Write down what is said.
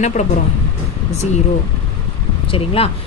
என்ன போட போகிறோம்? 0. சரிங்களா?